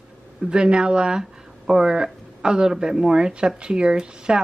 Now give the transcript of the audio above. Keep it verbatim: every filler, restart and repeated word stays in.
vanilla or a little bit more. It's up to yourself.